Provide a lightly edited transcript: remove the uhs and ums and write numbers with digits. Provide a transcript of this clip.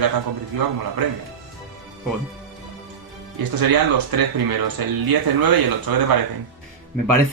Tan competitiva como la Premier. Joder. Y estos serían los tres primeros, el 10, el 9 y el 8. ¿Qué te parecen? Me parece.